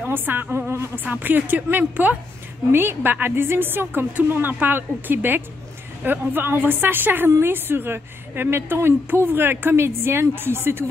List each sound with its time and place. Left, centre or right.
0.0 s a woman's voice: right
1.0 s a woman's voice: right
2.7 s a woman's voice: right
7.2 s a woman's voice: right
7.5 s a woman's voice: right